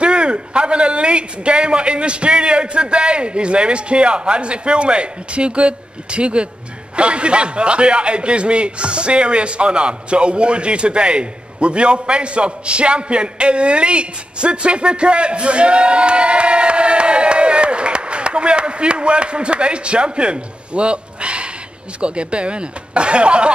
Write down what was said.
Do have an elite gamer in the studio today. His name is Kia. How does it feel, mate? Too good, too good. Kia, it gives me serious honour to award you today with your Face Off Champion Elite Certificate. Yeah! Can we have a few words from today's champion? Well, you just got to get better, innit?